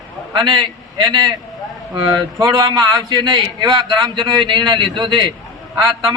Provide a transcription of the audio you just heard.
અને એને છોડવામાં આવશે નહીં એવા ગ્રામજનોએ નિર્ણય લીધો છે. આ તમામ.